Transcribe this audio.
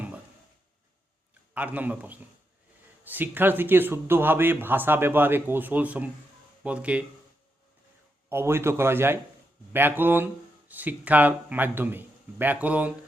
8 নম্বর প্রশ্ন, শিক্ষার্থীকে শুদ্ধভাবে ভাষা ব্যবহারের কৌশল সম্পর্কে অবহিত করা যায় ব্যাকরণ শিক্ষার মাধ্যমে। ব্যাকরণ।